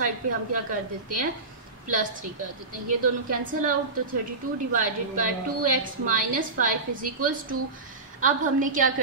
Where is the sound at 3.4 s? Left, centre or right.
Right.